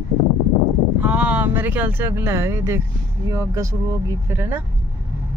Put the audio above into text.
हाँ, मेरे ख्याल से अगला है ये, देख ये आगे शुरू होगी फिर, है ना।